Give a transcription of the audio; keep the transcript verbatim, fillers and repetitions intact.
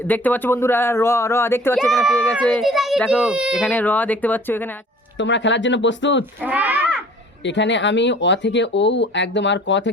দেখতে পাচ্ছ বন্ধুরা, র র দেখতে পাচ্ছ এখানে পেয়ে গেছে। দেখো এখানে র দেখতে পাচ্ছ এখানে। তোমরা খেলার জন্য প্রস্তুত? এখানে আমি অ থেকে ও একদম আর ক থেকে।